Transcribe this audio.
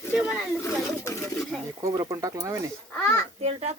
ते म्हणाले तुला लवकर. आणि खोबरं पण टाकलं नव्हे. तेल टाक.